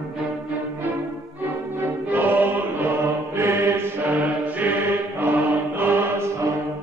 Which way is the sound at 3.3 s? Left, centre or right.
Right.